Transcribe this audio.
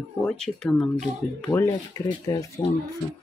Хочет, она любит более открытое солнце.